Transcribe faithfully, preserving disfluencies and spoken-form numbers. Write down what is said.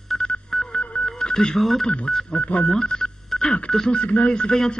Ktoś woła o pomoc. O pomoc? Tak, to są sygnały wzywające.